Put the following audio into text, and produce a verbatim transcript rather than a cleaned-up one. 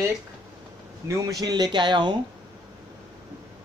एक new machine लेके आया हूँ।